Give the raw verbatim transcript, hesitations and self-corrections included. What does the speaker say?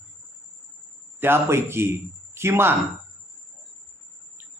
त्यापैकी किमान.